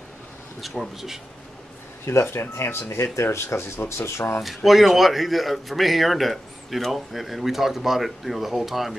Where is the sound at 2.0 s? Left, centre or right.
Left.